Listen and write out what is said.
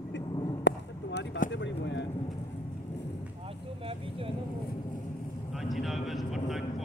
तुम्हारी बातें बड़ी वो हैं। आज तो मैं भी जो है ना वो 19 overs, 194.